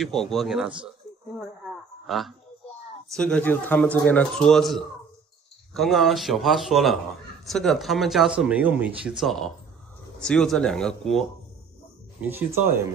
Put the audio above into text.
火锅给他吃。啊，这个就是他们这边的桌子。刚刚小花说了啊，这个他们家是没有煤气灶啊，只有这两个锅，煤气灶也没。